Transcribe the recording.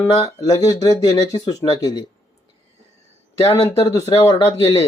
लगेच ड्रेस देण्याची सूचना केली. त्यानंतर दुसऱ्या वॉर्डात गेले.